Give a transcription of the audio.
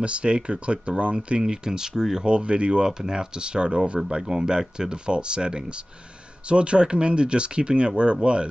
Mistake or click the wrong thing, you can screw your whole video up and have to start over by going back to default settings. So it's recommended just keeping it where it was.